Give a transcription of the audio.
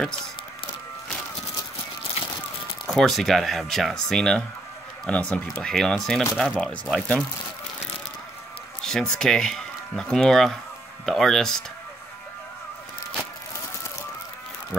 Of course, you gotta have John Cena. I know some people hate on Cena, but I've always liked him. Shinsuke Nakamura, the artist.